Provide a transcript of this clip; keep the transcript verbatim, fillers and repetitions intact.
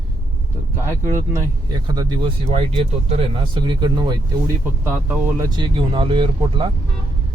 तर काय कळत नाही, एखादा दिवस वाईट येतो तर आहे ना सगळीकडनं वाईट. तेवढी फक्त आता ओलाची घेऊन आलो एअरपोर्टला.